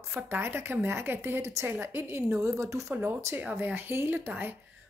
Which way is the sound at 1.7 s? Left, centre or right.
Right.